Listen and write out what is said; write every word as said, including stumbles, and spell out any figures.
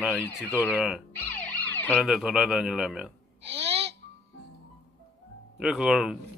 이 지도를 다른 데 돌아다니려면. 왜 그걸.